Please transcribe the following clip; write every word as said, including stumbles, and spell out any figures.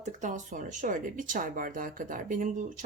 Attıktan sonra şöyle bir çay bardağı kadar, benim bu